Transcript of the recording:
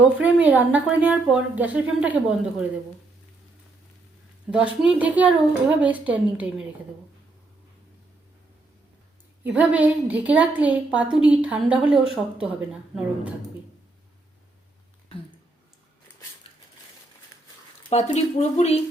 লো ফ্লেমে রান্না করে নেওয়ার পর গ্যাসের ফ্লেমটাকে বন্ধ করে দেব। 10 মিনিট ঢেকে আরও এভাবে স্ট্যান্ডিং টাইমে রেখে দেবো। এভাবে ঢেকে রাখলে পাতুরি ঠান্ডা হলেও শক্ত হবে না, নরম থাকবে। পাতুরি পুরোপুরি।